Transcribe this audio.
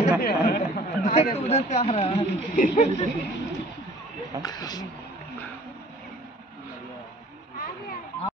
देख तो उधर से आ रहा है।